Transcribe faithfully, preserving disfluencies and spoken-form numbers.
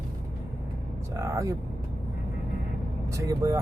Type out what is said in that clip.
저기 저기 뭐야.